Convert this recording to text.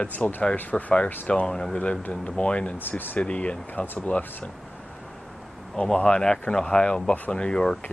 Sold tires for Firestone, and we lived in Des Moines and Sioux City and Council Bluffs and Omaha and Akron, Ohio, and Buffalo, New York.